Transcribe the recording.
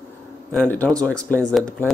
And it also explains that the plant